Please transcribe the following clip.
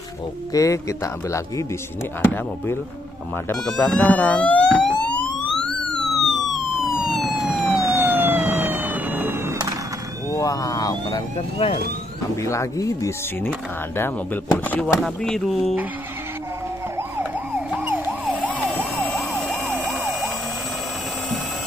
Oke, kita ambil lagi. Di sini ada mobil pemadam kebakaran. Wow, keren-keren. Ambil lagi, di sini ada mobil polisi warna biru.